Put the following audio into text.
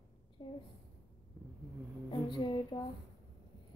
Cheers. I'm just gonna draw.